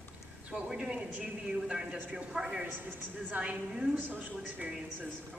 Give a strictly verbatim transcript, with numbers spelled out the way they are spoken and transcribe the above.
So what we're doing at G V U with our industrial partners is to design new social experiences.